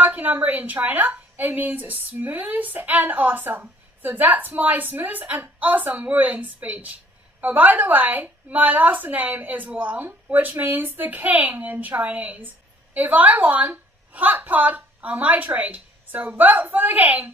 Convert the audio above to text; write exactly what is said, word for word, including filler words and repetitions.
Lucky number in China, it means smooth and awesome. So that's my smooth and awesome wooing speech. Oh, by the way, my last name is Wang, which means the king in Chinese. If I won, hot pot on my trade. So vote for the king.